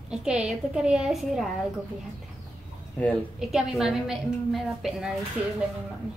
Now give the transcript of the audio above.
Es que yo te quería decir algo, fíjate. Es que a mi mami me da pena decirle a mi mami.